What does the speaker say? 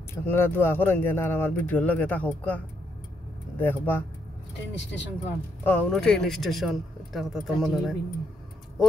আপনারা দোয়া করইন যেন আর আমার ভিডিওর লগে থাকউক্কা, দেখবা। ট্রেন স্টেশন তো। ও, অনো ট্রেন স্টেশন, একটা কথা তো মনে নাই। ও।